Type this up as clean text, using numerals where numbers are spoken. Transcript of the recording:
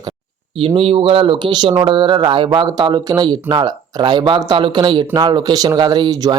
ಇನ್ನು ಇವುಗಳ ಲೊಕೇಶನ್ ನೋಡಿದ್ರೆ ರಾಯಬಾಗ್ ತಾಲೂಕಿನ ಇಟ್ನಾಳ್, ರಾಯಬಾಗ್ ತಾಲೂಕಿನ ಇಟ್ನಾಳ್ ಲೊಕೇಶನ್ಗಾದ್ರೆ ಈ ಜಾಯಿಂಟ್.